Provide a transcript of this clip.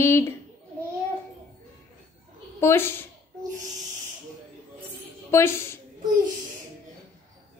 Read. Push. Push. Push.